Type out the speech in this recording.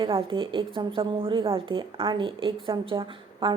घालते, 1 चमचा मोहरी घालते आणि 1 चमचा.